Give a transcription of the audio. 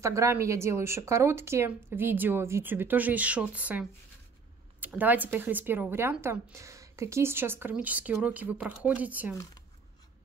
Инстаграме я делаю еще короткие видео, в Ютубе тоже есть шотсы. Давайте поехали с первого варианта. Какие сейчас кармические уроки вы проходите?